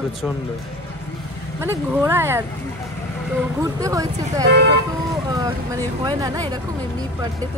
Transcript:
প্রচন্ড মানে ঘোরায় আর কি। তো ঘুরতে হয়েছে, তো এতটা তো মানে হয় না না এরকম এমনি পার ডে। তো।